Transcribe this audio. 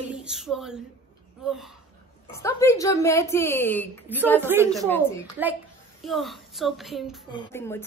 Swollen. Oh. Stop being dramatic. You So guys are so painful. dramatic. Like, yo, so painful.